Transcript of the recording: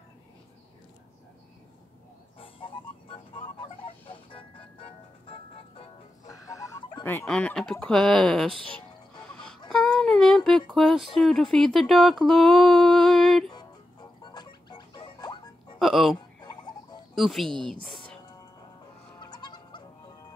Right, on an epic quest. On an epic quest to defeat the Dark Lord. Uh-oh. Oofies.